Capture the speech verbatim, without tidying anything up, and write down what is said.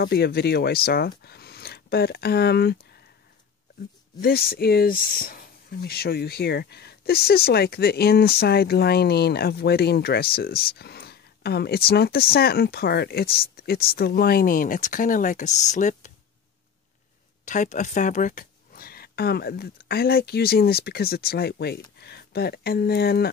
Probably a video I saw. But um, this is, let me show you here. This is like the inside lining of wedding dresses. Um, it's not the satin part, it's, it's the lining. It's kind of like a slip type of fabric. Um, I like using this because it's lightweight. But, and then